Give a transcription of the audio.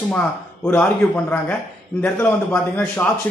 சும்மா ஒரு ஆர்கியூ பண்றாங்க. இந்த இடத்துல வந்து பாத்தீங்கன்னா சாக்ஷி.